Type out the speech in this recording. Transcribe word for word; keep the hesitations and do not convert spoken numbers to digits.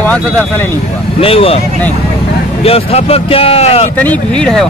भगवान से दर्शन ही नहीं हुआ। नहीं हुआ। नहीं। व्यवस्थापक क्या? इतनी भीड़ है।